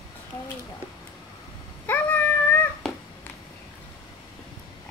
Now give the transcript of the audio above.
Okay. Ta-da!